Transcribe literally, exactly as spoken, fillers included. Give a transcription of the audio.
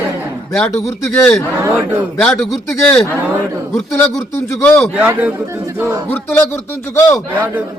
Bat గుర్తుకే, bat గుర్తుకే, గుర్తుల గుర్తుంచుకో, గుర్తుల గుర్తుంచుకో.